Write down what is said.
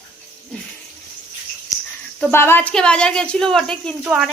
তো বাবা আজকে বাজার গেছিলো বটে, কিন্তু আনে।